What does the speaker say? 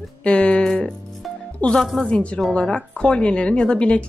Uzatma zinciri olarak kolyelerin ya da bilekliklerin.